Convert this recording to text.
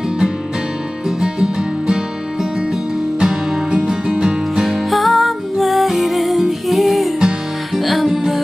I'm waiting here and the